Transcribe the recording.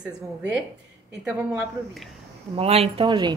Vocês vão ver. Então vamos lá pro vídeo. Vamos lá então, gente.